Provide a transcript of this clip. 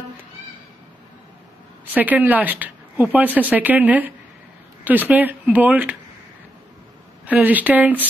Second last, ऊपर से second है, तो इसमें वोल्ट, रेजिस्टेंस।